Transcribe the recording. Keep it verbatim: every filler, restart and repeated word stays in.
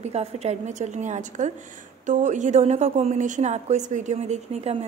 भी काफ़ी ट्रेंड में चल रही हैं आजकल। तो ये दोनों का कॉम्बिनेशन आपको इस वीडियो में देखने का मिल।